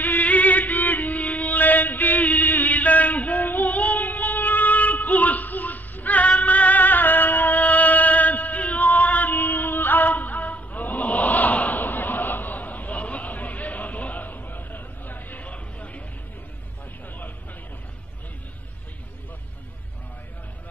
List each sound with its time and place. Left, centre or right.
0.0 s music: left